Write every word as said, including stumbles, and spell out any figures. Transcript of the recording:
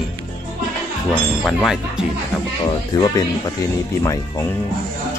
ช่วงวันไหว้ตรุษจีนนะครับก็ถือว่าเป็นประเพณีปีใหม่ของ